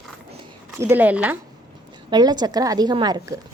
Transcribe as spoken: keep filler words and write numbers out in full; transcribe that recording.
இதில் எல்லாம் வெள்ளை சக்கரை அதிகமாக இருக்குது.